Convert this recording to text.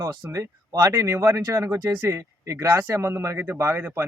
వస్తుంది. వాటిని నివారించడానికి వచ్చేసి ఈ గ్రాసియా మందు మనకైతే బాగా అయితే పని.